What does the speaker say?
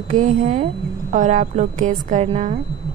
चुके हैं और आप लोग गेस करना।